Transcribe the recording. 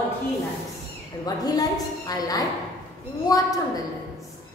What he likes. And what he likes, I like watermelons.